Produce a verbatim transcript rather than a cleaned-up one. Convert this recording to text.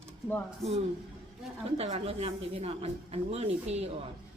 บ่ อืมคนไต้หวันงดงามสิพี่น้องอันอันมือนี่พี่ออก